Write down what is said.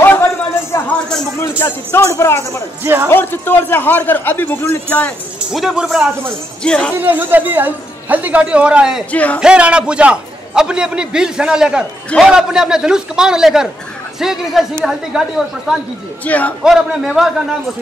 और बड़माने से हार कर मुगलों ने किया चित्तौड़ पर आक्रमण। जी हाँ। और चित्तौड़ से हार कर अभी मुगलों ने किया है उदयपुर पर आक्रमण। जी हाँ। इसीलिए युद्ध अभी हल्दी घाटी हो रहा है। जी हाँ। हे राणा पूजा, अपनी अपनी भील सेना लेकर और अपने अपने धनुष बाण लेकर शीघ्र से शीघ्र हल्दी घाटी और प्रस्थान कीजिए। जी हाँ। और अपने मेवाड़ का नाम।